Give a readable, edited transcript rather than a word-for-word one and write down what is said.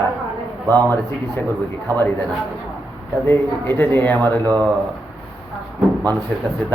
বা আমার চিকিৎসা করবে কি, খাবারই দেয় না। কাজেই এটা নিয়ে আমার হলো মানুষের কাছে।